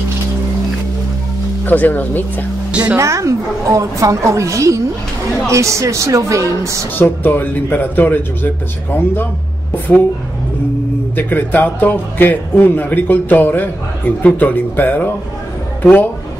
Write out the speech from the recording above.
Cos'è un'osmizza? De naam van origine is Sloveens. Sotto l'imperatore Giuseppe II fu decretato che un agricoltore in tutto l'impero può